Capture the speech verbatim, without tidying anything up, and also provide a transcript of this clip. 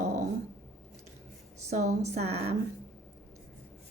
อง สอง สาม